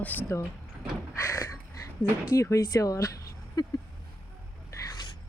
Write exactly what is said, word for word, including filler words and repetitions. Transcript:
কষ্ট যে কি হয়েছে ওর।